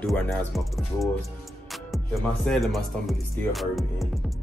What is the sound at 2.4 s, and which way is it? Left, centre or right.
Speech, centre.